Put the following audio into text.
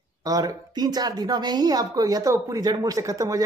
और 3-4 दिनों में ही आपको या तो पूरी जड़मूल से खत्म हो जाए।